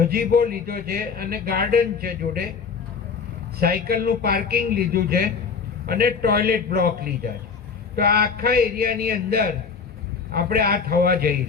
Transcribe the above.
Gazebo લીધો છે અને ગાર્ડન છે જોડે, સાયકલનું પાર્કિંગ લીધું છે અને ટોયલેટ બ્લોક લીધા છે. તો આ આખા એરિયાની અંદર આપણે આ થવા જઈ.